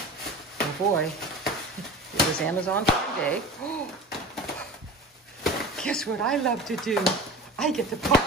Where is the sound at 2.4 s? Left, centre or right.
Centre.